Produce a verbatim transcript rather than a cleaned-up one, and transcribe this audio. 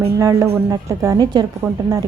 తమిళనాడులో ఉన్నట్లుగానే జరుపుకుంటున్నారు.